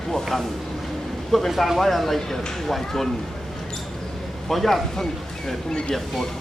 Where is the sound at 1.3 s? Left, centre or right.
Centre.